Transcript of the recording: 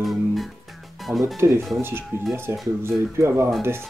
en mode téléphone, si je puis dire. C'est-à-dire que vous allez plus avoir un